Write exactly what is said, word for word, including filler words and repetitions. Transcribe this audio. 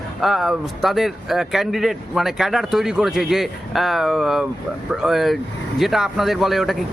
আহ, তাদের ক্যান্ডিডেট মানে ক্যাডার তৈরি করেছে, যে আহ, আহ, যেটা আপনাদের বলে ওটাকে।